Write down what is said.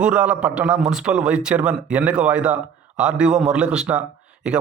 పిడుగురాళ్ల పట్టణ municipal vice chairman ఎన్నిక వాయిదా, ఆర్డీఓ మురళీకృష్ణ. ఇక.